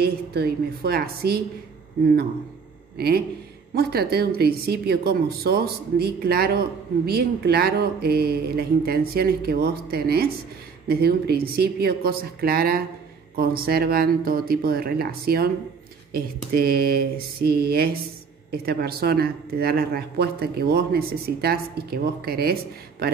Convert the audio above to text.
Esto y me fue así, no, ¿eh? Muéstrate de un principio cómo sos, di claro, bien claro las intenciones que vos tenés desde un principio. Cosas claras conservan todo tipo de relación. Si es esta persona te da la respuesta que vos necesitas y que vos querés para